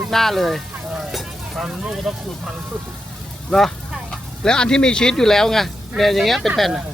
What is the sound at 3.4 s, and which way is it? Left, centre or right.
Speech, centre.